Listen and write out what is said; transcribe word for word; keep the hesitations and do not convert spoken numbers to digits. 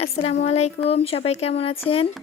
আসসালামু আলাইকুম, সবাই কেমন আছেন?